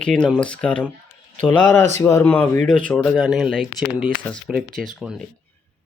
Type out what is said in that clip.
నమస్కారం. తులారాశి వారు మా వీడియో చూడగానే లైక్ చేయండి, సబ్స్క్రైబ్ చేసుకోండి.